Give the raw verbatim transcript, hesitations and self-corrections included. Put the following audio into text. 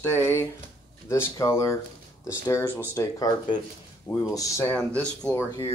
Stay this color. The stairs will stay carpet. We will sand this floor here.